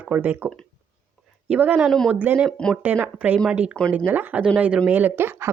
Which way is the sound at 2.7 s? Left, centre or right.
Right.